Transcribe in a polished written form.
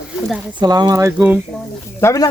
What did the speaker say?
সালাম আলাইকুম। যাবি না?